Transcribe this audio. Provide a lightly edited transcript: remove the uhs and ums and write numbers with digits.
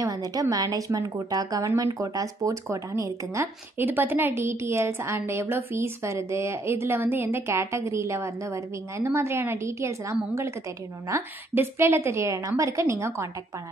வந்துட்டு management quota, government quota, sports கோட்டான்னு இருக்குங்க. இது பற்றின டீட்டெயில்ஸ் அண்ட் எவ்வளோ ஃபீஸ் வருது, இதில் வந்து எந்த கேட்டகரியில் வந்து வருவீங்க, இந்த மாதிரியான டீட்டெயில்ஸ்லாம் உங்களுக்கு தெரியணும்னா டிஸ்பிளேல தெரியிற நம்பருக்கு நீங்கள் காண்டாக்ட் பண்ணலாம்.